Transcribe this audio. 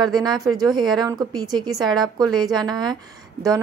कर देना है। फिर जो हेयर है उनको पीछे की साइड आपको ले जाना है, दोनों।